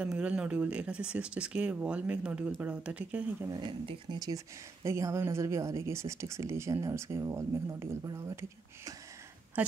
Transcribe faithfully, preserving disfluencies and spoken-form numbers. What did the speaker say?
Mural nodule, एक ऐसे cyst जिसके वॉल में एक नोड्यूल पड़ा होता है, ठीक है। ये मैंने देखनी है चीज़, लेकिन यहाँ पर नज़र भी आ रही है कि सिस्टिक लीजन है और उसके वॉल में एक नोड्यूल पड़ा हुआ है, ठीक है।